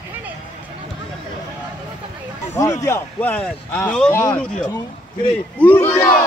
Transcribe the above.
مولوديا 1 2 3. مولوديا.